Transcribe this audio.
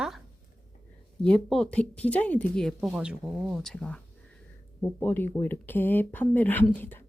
예뻐, 디자인이 되게 예뻐가지고 제가 못 버리고 이렇게 판매를 합니다.